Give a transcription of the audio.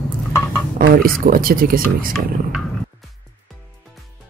और इसको अच्छे तरीके से मिक्स कर लूँगी।